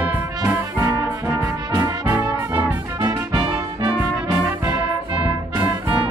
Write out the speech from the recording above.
(no speech)